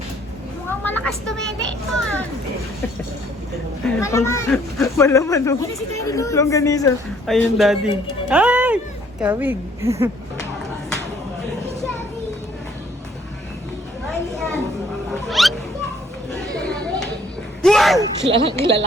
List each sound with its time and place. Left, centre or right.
0.7 s a child's voice: centre
3.8 s speech: centre
7.3 s speech: centre
8.3 s music: centre
9.2 s a woman's voice: centre
14.1 s a sound: centre
15.3 s music: centre
16.6 s chatter: centre
17.6 s a sound: centre
18.0 s speech: centre